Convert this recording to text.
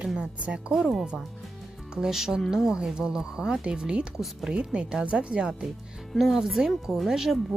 Це корова. Клишоногий, волохатий, влітку спритний та завзятий. Ну а взимку леже.